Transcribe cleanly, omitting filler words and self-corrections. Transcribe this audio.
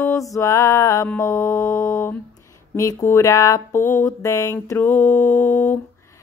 O amor me curar por dentro.